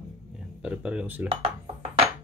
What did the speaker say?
Ayan, pare-pareho sila.